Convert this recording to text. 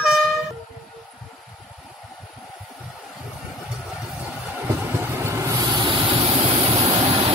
(no speech)